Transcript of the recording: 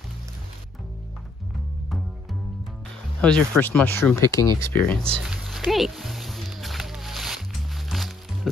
How was your first mushroom picking experience? Great.